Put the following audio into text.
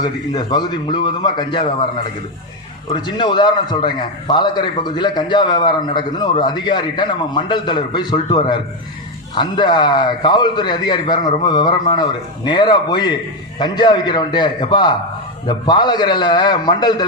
இந்த பகுதி முழுவதுமாக கஞ்சா வியாபாரம் நடக்குது. ஒரு சின்ன உதாரணம் சொல்கிறேங்க. பாலக்கரை பகுதியில் கஞ்சா வியாபாரம் நடக்குதுன்னு ஒரு அதிகாரிகிட்ட நம்ம மண்டல் தலைவர் போய் சொல்லிட்டு வர்றாரு. அந்த காவல்துறை அதிகாரி பாருங்க, ரொம்ப விவரமானவர். நேராக போய் கஞ்சா விற்கிறவன்ட்டு, எப்பா இந்த பாலக்கரையில் மண்டல் தலைவர்